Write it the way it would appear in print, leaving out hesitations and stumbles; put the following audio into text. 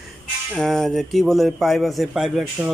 যে টিউবওয়েলের পাইপ আছে, পাইপ রাখতে হবে।